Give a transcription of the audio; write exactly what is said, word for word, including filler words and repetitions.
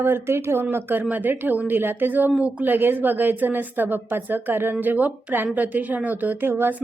वरती ठेवून मकरमध्ये ठेवून दिला. ते जेव्हा मुख लगेच बघायचं नसतं बाप्पाचं, कारण जेव्हा प्राणप्रतिष्ठान होतं तेव्हाच.